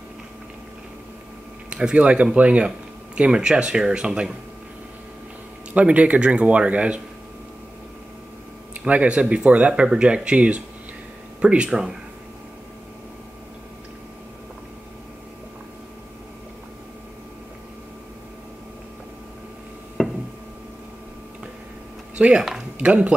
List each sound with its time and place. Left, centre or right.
1.7 s speech: centre
5.7 s speech: right
8.8 s speech: right
20.0 s a sound: centre
22.1 s a sound: centre
22.8 s speech: right